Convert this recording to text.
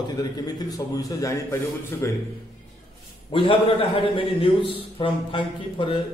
ଅତୀତରେ କେମିତି ଥିଲୁ, ସବୁ ବିଷୟ ଜାଣିପାରିବ ବୋଲି ସେ କହିଲେ। We have not had many news from Funky for a